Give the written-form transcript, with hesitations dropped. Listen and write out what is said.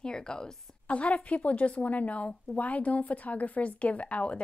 Here it goes. A lot of people just want to know, why don't photographers give out